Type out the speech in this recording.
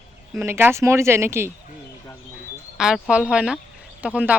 মানে গাছ মরে যায় নাকি? গাছ মরে যায়। আর ফল হয় না তখন।